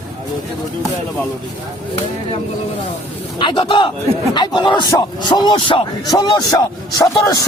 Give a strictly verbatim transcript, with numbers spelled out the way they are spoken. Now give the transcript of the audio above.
I কত? I পনেরোশো, ষোলোশো, ষোলোশো, সতেরোশো।